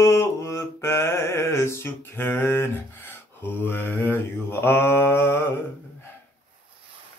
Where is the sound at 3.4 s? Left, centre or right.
Left.